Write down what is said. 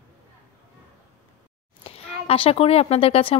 আশা করি আপনাদের কাছে।